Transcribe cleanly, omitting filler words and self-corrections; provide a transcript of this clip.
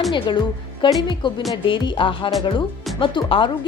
ಧಾನ್ಯಗಳು, ಕಡಿಮೆ ಕೊಬ್ಬಿನ ಡೇರಿ ಆಹಾರಗಳು ಮತ್ತು ಆರೋಗ್ಯ.